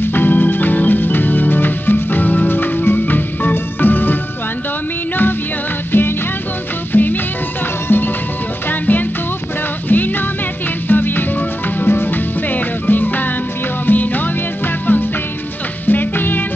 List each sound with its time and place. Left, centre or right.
0.0 s music: left
5.9 s music: left
8.6 s music: left